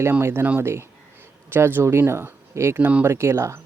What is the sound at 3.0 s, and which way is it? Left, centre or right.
Speech, right.